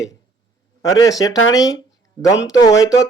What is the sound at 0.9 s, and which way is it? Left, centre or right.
Speech, centre.